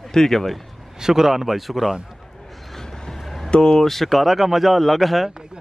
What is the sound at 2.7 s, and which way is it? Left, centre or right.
Vehicle, centre.